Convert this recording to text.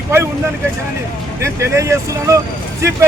పోయి ఉందని నేను తెలియజేస్తున్నాను. సిపిఐ.